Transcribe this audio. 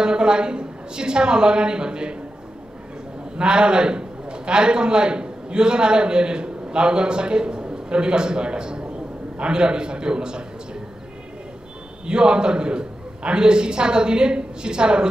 गर्नको लागि शिक्षामा लगानी भन्ने नारालाई, कार्यक्रमलाई, योजनालाई उनीहरूले लागू गर्न सके र विकसित भएका छन्। हाम्रा बिचमा त्यो हुन सकेको छैन। यो अन्तर्विरोध। हामीले शिक्षा त दिने, शिक्षालाई।